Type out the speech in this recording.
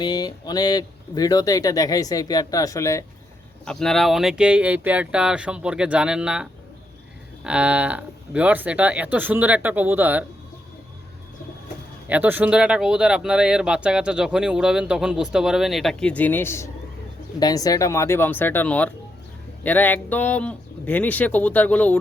আমি অনেক ভিডিওতে এটা দেখাইছি এই পেয়ারটা। আসলে আপনারা অনেকেই এই পেয়ারটার সম্পর্কে জানেন না। ভিউয়ার্স, এটা এত সুন্দর একটা কবুতর, এত সুন্দর একটা কবুতর, আপনারা এর বাচ্চা কাচ্চা যখনই উড়াবেন তখন বুঝতে পারবেন এটা কি জিনিস। ডাইন সাইডটা মাদি, বাম সাইডটা নর। এরা একদম ভেনিসে কবুতরগুলো।